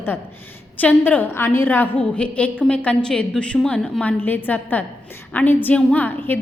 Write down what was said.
चंद्र आणि राहू हे एकमेकांचे दुश्मन मानले जातात आणि जेव्हा हे